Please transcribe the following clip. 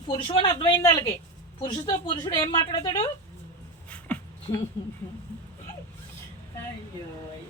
పురుషు అని అర్థమైంది వాళ్ళకి. పురుషుతో పురుషుడు ఏం మాట్లాడతాడు? అయ్యో.